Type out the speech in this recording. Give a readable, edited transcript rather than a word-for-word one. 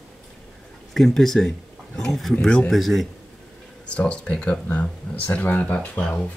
It's getting busy. Oh, real busy. Starts to pick up now. I said around about 12.